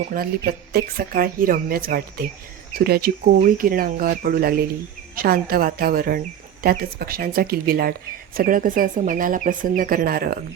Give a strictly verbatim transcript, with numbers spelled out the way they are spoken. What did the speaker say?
कोकणातली प्रत्येक सकाळ ही रम्यच वाटते. सूर्याची कोवळी किरणं अंगावर पडू लागलेली, शांत वातावरण, त्यातच पक्ष्यांचा किलबिलाट, सगळं कसं असं मनाला प्रसन्न करणारं.